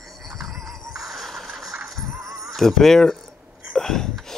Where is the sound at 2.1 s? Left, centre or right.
Right.